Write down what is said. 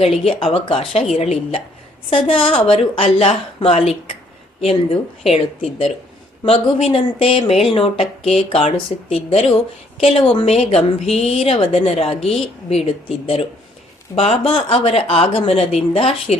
ಗಳಿಗೆ ಅವಕಾಶ ಇರಲಿಲ್ಲ. ಸದಾ ಅವರು ಅಲ್ಲಾಹ್ ಮಾಲಿಕ್ ಎಂದು ಹೇಳುತ್ತಿದ್ದರು. ಮಗುವಿನಂತೆ ಮೇಲ್ನೋಟಕ್ಕೆ ಕಾಣಿಸುತ್ತಿದ್ದರೂ ಕೆಲವೊಮ್ಮೆ ಗಂಭೀರವದನರಾಗಿ ಬೀಡುತ್ತಿದ್ದರು. ಬಾಬಾ ಅವರ ಆಗಮನದಿಂದ.